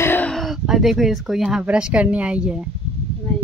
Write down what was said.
और देखो इसको यहाँ ब्रश करने आई है।